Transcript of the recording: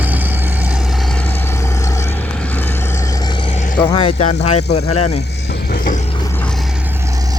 ต้องให้อาจารย์ไทยเปิดให้แล้วนี่